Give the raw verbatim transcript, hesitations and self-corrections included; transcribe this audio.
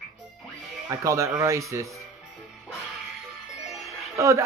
I call that racist. Oh,